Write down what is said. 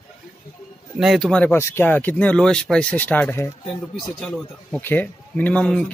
नहीं, तुम्हारे पास क्या कितने लोएस्ट प्राइस से स्टार्ट है? 10 रुपीज से चालू होता। Okay, minimum.